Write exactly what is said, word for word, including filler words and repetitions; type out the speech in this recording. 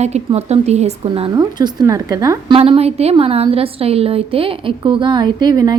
Packet మొత్తం తీసేసుకున్నాను. చూస్తున్నారు కదా, మనమైతే మన ఆంధ్ర స్టైల్లో అయితే ఎక్కువగా అయితే వినాయక.